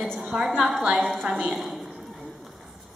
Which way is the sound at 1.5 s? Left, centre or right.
Centre.